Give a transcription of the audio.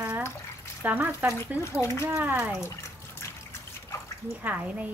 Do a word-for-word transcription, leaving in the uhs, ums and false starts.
สามารถสั่งซื้อผงได้ มีขายใน